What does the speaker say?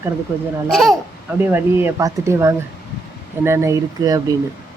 பார்க்குறது கொஞ்சம் நல்லாயிருக்கும். அப்படியே வழியை பார்த்துட்டே வாங்க, என்னென்ன இருக்குது அப்படின்னு.